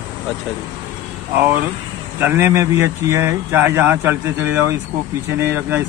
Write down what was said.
अच्छा जी। और चलने में भी अच्छी है, चाहे जहाँ चलते चले जाओ, इसको पीछे नहीं रखना।